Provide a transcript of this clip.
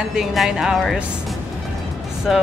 Landing 9 hours. So.